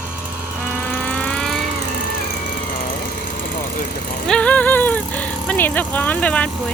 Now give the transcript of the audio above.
อ๋อ เอามันห่อเอินจะของ มันเห็นเจ้าของมันไปวานปุ๋ย